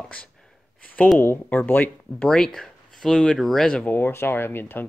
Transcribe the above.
Full or brake fluid reservoir. Sorry, I'm getting tongue.